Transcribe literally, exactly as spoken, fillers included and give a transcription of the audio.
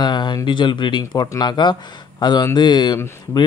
Individual breeding போட்டோனாக்கா அது வந்து.